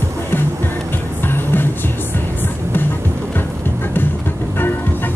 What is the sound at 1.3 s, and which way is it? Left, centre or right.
Music, left.